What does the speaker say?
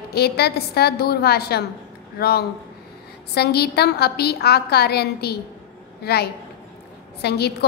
एतत् स्थः दूरभाषम, रॉन्ग। संगीतम अपि आकारयन्ति, राइट। संगीत को।